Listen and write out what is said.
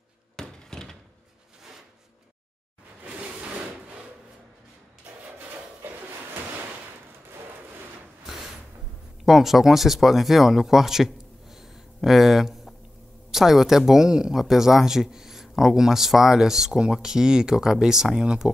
Bom, pessoal, como vocês podem ver, olha, o corte saiu até bom, apesar de algumas falhas, como aqui, que eu acabei saindo um pouco.